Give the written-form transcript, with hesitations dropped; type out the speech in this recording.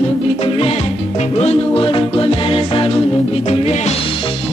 Unu gbikurẹ, ro nu wo ru ko mẹrẹ sa ru nu gbikurẹ.